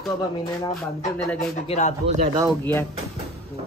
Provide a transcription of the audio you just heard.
तो अब हम इन्हें ना बंद करने लगे क्योंकि रात बहुत ज़्यादा हो गई है।